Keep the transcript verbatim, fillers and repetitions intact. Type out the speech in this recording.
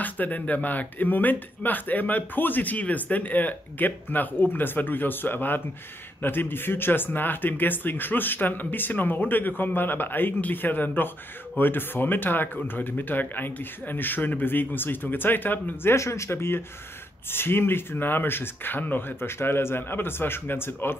Macht er denn der Markt? Im Moment macht er mal Positives, denn er gappt nach oben. Das war durchaus zu erwarten, nachdem die Futures nach dem gestrigen Schlussstand ein bisschen nochmal runtergekommen waren, aber eigentlich ja dann doch heute Vormittag und heute Mittag eigentlich eine schöne Bewegungsrichtung gezeigt haben. Sehr schön stabil, ziemlich dynamisch. Es kann noch etwas steiler sein, aber das war schon ganz in Ordnung.